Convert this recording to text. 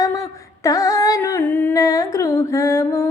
తానున్న గృహము.